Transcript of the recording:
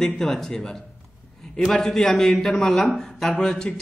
দেখতে পাচ্ছি। এবার যদি আমি এন্টার মারলাম, তারপরে ঠিক।